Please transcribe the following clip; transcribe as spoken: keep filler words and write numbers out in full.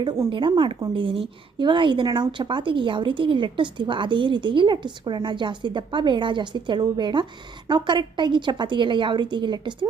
ಎರಡು ಉಂಡೆನ ಮಾಡ್ಕೊಂಡಿದ್ದೀನಿ. ಇವಾಗ ಇದನ್ನು ನಾವು ಚಪಾತಿಗೆ ಯಾವ ರೀತಿಗೆ ಲಟ್ಟಿಸ್ತೀವೋ ಅದೇ ರೀತಿಗೆ ಲಟ್ಟಿಸ್ಕೊಳ್ಳೋಣ. ಜಾಸ್ತಿ ದಪ್ಪ ಬೇಡ, ಜಾಸ್ತಿ ತೆಳುವು ಬೇಡ. ನಾವು ಕರೆಕ್ಟಾಗಿ ಚಪಾತಿಗೆಲ್ಲ ಯಾವ ರೀತಿಗೆ ಲಟ್ಟಿಸ್ತೀವೋ.